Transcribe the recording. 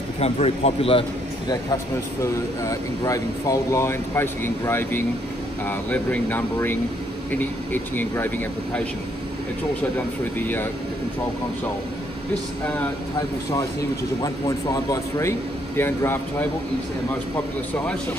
Become very popular with our customers for engraving fold lines, basic engraving, lettering, numbering, any etching engraving application. It's also done through the control console. This table size here, which is a 1.5 by 3 downdraft table, is our most popular size. So